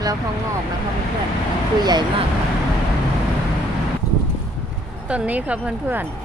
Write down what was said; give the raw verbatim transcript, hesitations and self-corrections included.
แล้วเขางอกนะคะเพื่อนๆคือใหญ่มาก ต้นนี้ค่ะเพื่อนๆ